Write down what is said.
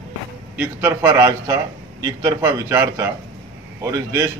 एक तरफा राज था, एक तरफा विचार था और इस देश।